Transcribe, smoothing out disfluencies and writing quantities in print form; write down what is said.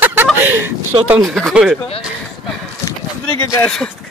Что там такое? Смотри, какая жесткая.